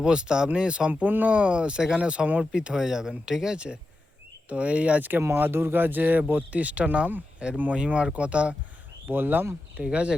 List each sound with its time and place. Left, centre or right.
0.0 s speech: right
0.9 s speech: right
2.4 s speech: right
4.4 s speech: right
5.5 s speech: right
5.7 s speech: right
6.5 s speech: right
9.0 s speech: right
9.7 s speech: right